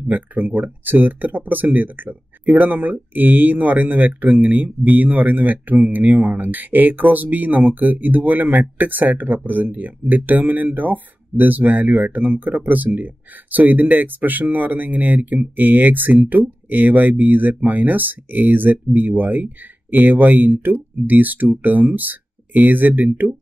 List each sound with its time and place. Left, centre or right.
0.1 s speech: right